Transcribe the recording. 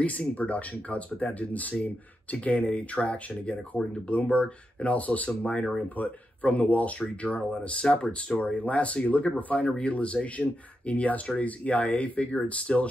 Increasing production cuts, but that didn't seem to gain any traction, again, according to Bloomberg, and also some minor input from the Wall Street Journal in a separate story. And lastly, you look at refinery utilization in yesterday's EIA figure, it's still